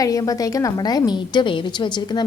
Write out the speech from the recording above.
കഴിയുമ്പോഴത്തേക്കും നമ്മുടെ മീറ്റ് വേവിച്ച് വെച്ചിരിക്കുന്ന.